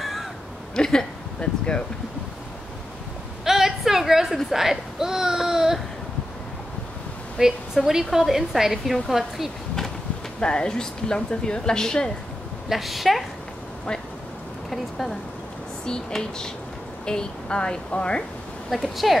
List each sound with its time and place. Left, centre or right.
0.0 s crow: centre
0.7 s a sound: centre
3.4 s a sound: centre
7.3 s speech: centre
10.4 s a woman's voice: left
12.6 s a woman's voice: centre
14.7 s speech: centre
15.8 s a woman's voice: centre
18.7 s a woman's voice: centre